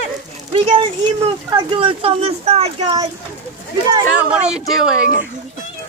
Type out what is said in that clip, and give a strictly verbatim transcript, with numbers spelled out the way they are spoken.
We got an emu apocalypse on this side, guys. We got an emu. What are you doing?